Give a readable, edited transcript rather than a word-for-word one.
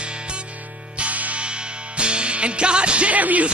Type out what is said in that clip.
And God damn you.